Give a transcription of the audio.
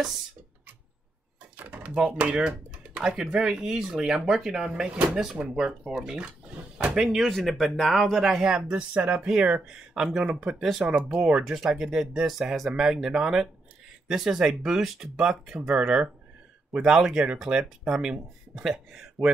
This voltmeter, I could very easily, I'm working on making this one work for me. I've been using it, but now that I have this set up here, I'm going to put this on a board just like I did this that has a magnet on it. This is a boost buck converter with alligator clips. I mean, with